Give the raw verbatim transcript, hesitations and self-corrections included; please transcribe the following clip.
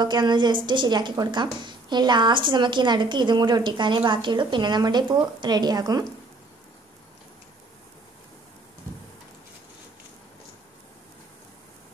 ഒക്കെ ഒന്ന് ജസ്റ്റ് ശരിയാക്കി കൊടുക്കാം. ഇനി ലാസ്റ്റ് നമുക്ക് ഈ നടുക്ക് ഇതും കൂടി ഒട്ടിക്കാനേ ബാക്കിയുള്ളൂ. പിന്നെ നമ്മുടെ പൂ റെഡിയാകും.